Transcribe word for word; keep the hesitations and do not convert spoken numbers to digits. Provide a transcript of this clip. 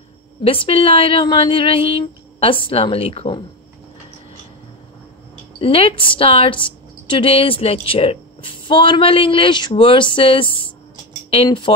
Bismillahirrahmanirrahim. Assalamu alaikum. Let's start today's lecture. Formal English versus informal.